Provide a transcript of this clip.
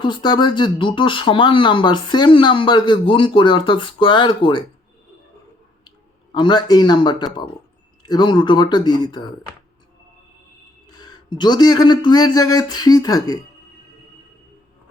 খুঁজতে হবে যে দুটো সমান নাম্বার, সেম নাম্বারকে গুণ করে, অর্থাৎ স্কোয়ার করে আমরা এই নাম্বারটা পাবো এবং রুট ওভারটা দিয়ে দিতে হবে। যদি এখানে টু এর জায়গায় থ্রি থাকে।